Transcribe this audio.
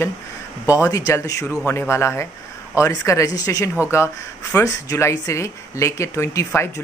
बहुत ही जल्द शुरू होने वाला है और इसका रजिस्ट्रेशन होगा 1 जुलाई से लेके 25 जुलाई।